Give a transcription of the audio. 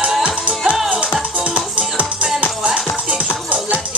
Oh, la comusi rupeno, a tutti.